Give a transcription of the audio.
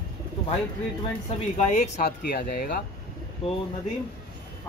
तो भाई ट्रीटमेंट सभी का एक साथ किया जाएगा। तो नदीम।